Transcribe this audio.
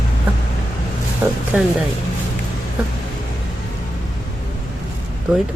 Up, up, Tanday. Up. Tuloy.